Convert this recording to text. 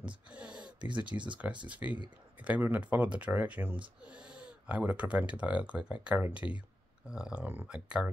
These are Jesus Christ's feet. If everyone had followed the directions, I would have prevented that earthquake, I guarantee you. I guarantee.